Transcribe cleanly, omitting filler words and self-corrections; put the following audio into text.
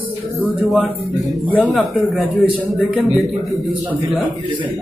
Those who are young after graduation, they can get into this particular.